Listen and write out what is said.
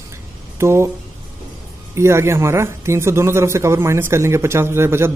तो ये आ गया हमारा 300, दोनों तरफ से कवर माइनस कर लेंगे 50 50 50।